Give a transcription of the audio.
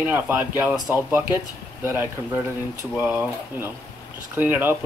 A 5-gallon salt bucket that I converted into a, you know, just clean it up.